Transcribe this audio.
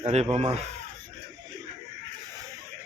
Allez, maman.